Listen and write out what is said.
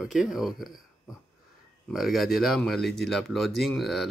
Ok, ok. Mwen gade la, mwen li di l ap loading.